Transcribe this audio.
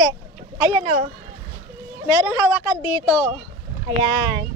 Ayan o. Merong hawakan dito. Ayan.